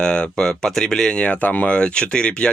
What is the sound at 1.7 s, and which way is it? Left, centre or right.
Speech, centre.